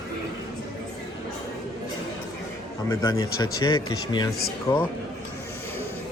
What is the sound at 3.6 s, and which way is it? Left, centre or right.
Speech, centre.